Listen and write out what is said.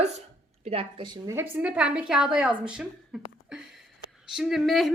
Bir dakika şimdi. Hepsini de pembe kağıda yazmışım. Şimdi Mehmet.